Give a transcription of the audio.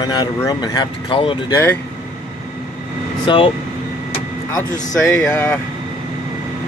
Run out of room and have to call it a day. So I'll just say